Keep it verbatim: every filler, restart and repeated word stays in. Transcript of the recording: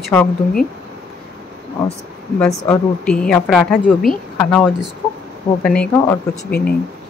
छौंक दूँगी और बस, और रोटी या पराठा जो भी खाना हो जिसको वो बनेगा और कुछ भी नहीं।